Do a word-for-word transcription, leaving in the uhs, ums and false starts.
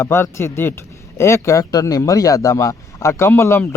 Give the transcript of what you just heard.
લાભાર્થી દીઠ એક હેક્ટરની મર્યાદામાં આ કમલમ.